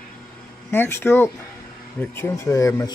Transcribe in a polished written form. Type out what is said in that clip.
Next up, Rich and Famous.